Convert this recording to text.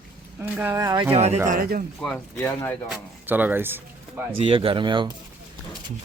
ઊંઘ આવે, આવે, જવા દે તારે જો. ચલો ગાઈસ, જઈએ ઘર में. આવો.